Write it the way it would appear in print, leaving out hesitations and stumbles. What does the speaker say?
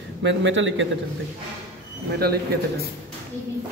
Metallic catheter থেকে, metallic catheter.